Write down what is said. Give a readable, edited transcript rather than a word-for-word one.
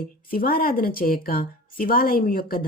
శివారాధన చేయక శివాలయం యొక్క